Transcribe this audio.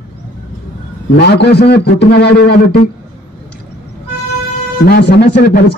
మా కోసమే పుట్టినవాడు కాబట్టి మా సమస్యలు పరిష్కరించాలి.